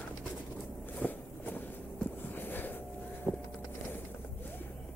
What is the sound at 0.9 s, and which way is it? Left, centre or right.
Walk, left.